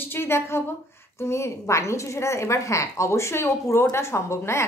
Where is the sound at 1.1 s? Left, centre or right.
Left.